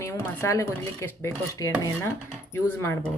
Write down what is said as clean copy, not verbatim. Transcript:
ನೀವು ಮಸಾಲೆ ಹುರಿಲಿಕ್ಕೆ ಎಷ್ಟು ಬೇಕೋ ಅಷ್ಟು ಎಣ್ಣೆಯನ್ನು ಯೂಸ್ ಮಾಡ್ಬೋದು.